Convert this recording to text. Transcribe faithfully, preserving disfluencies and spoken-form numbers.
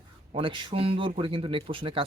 অনেক সুন্দর করে কিন্তু নেক পোর্শনে কাজ।